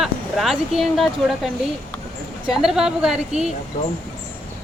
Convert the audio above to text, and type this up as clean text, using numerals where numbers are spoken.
రాజకీయంగా చూడకండి. చంద్రబాబు గారికి.